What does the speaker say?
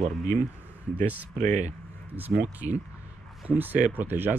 Vorbim despre smochin, cum se protejează.